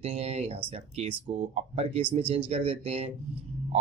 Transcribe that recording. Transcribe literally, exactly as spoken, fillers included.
हैं। यहाँ से आप केस को अपर केस में चेंज कर देते हैं।